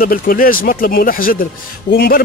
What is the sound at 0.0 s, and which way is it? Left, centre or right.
Speech, left.